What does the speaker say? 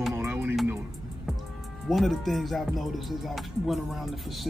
On, I wouldn't even know it. One of the things I've noticed as I've went around the facility.